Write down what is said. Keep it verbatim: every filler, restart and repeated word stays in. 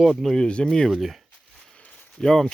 Холодної зимівлі. Я вам